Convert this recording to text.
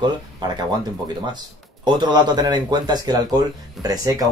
Para que aguante un poquito más. Otro dato a tener en cuenta es que el alcohol reseca.